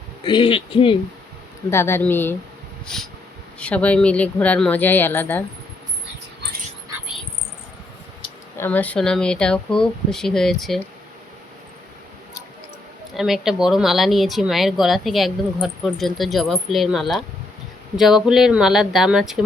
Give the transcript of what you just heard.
দাদার মেয়ে, সবাই মিলে ঘোরার মজাই আলাদা। আমার সোনা মেয়েটাও খুব খুশি হয়েছে। আমি একটা বড় মালা নিয়েছি মায়ের গলা থেকে একদম ঘট পর্যন্ত, জবা ফুলের মালা। জবা ফুলের মালার দাম আজকে।